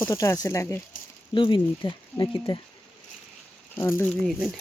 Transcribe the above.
কতটা আছে লাগে? লুবি নিতা নাকি তা? ও লুবি।